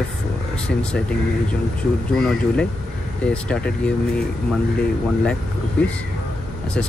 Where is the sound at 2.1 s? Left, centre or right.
Centre.